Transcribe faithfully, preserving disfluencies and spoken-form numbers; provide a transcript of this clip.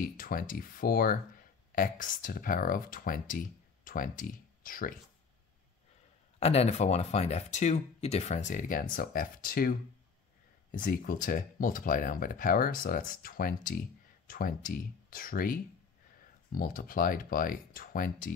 twenty-four x to the power of twenty twenty-three. And then if I want to find f two, you differentiate again. So f two is equal to, multiply down by the power, so that's twenty twenty-three multiplied by twenty.